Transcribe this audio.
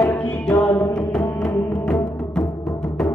Ki don.